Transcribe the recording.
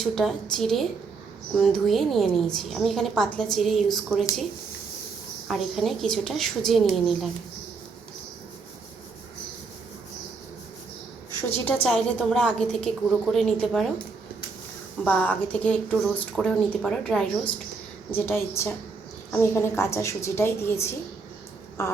কিছুটা চিড়ে ধুয়ে নিয়ে নিয়েছি। আমি এখানে পাতলা চিড়ে ইউজ করেছি। আর এখানে কিছুটা সুজি নিয়ে নিলাম। সুজিটা চাইলে তোমরা আগে থেকে গুঁড়ো করে নিতে পারো বা আগে থেকে একটু রোস্ট করেও নিতে পারো, ড্রাই রোস্ট, যেটা ইচ্ছা। আমি এখানে কাঁচা সুজিটাই দিয়েছি।